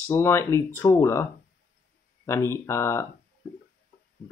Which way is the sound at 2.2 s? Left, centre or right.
Centre.